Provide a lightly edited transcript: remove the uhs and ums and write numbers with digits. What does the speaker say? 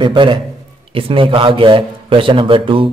Paper है, इसमें कहा गया है क्वेश्चन नंबर 2।